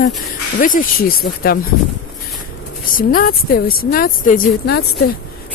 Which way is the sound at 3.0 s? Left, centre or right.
Left.